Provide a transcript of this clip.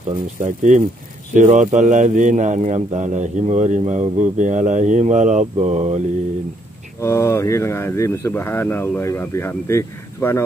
Mustaqim. Siratal ladzina an'amta 'alaihim ghairil maghdubi 'alaihim waladdallin. Allahil azim, subhanallah wa bihamdihi.